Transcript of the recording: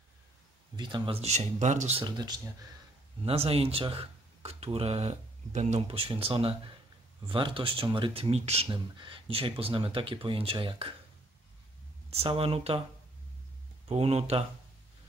Witam Was dzisiaj bardzo serdecznie na zajęciach, które będą poświęcone wartościom rytmicznym. Dzisiaj poznamy takie pojęcia jak cała nuta, półnuta,